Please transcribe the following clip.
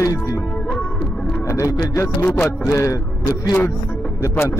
And you can just look at the fields, the plantations.